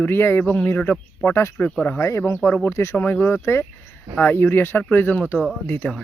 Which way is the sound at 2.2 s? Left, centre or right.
Left.